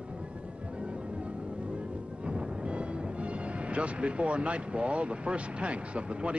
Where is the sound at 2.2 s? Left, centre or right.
Right.